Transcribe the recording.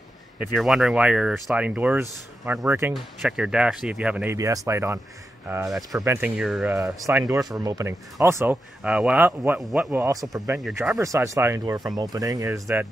If you're wondering why your sliding doors aren't working, check your dash, see if you have an ABS light on. That's preventing your sliding door from opening. Also, what will also prevent your driver's side sliding door from opening is that